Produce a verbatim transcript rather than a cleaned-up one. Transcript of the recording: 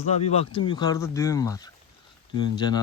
Bir baktım yukarıda düğün var. Düğün, cenaze.